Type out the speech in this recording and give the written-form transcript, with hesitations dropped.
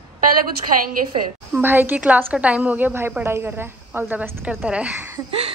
पहले कुछ खाएंगे फिर। भाई की क्लास का टाइम हो गया, भाई पढ़ाई कर रहा है, all the best करता रहे।